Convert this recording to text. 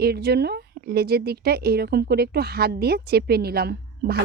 এর জন্য লেজের দিকটা এইরকম করে একটু হাত দিয়ে চেপে নিলাম। ভালো।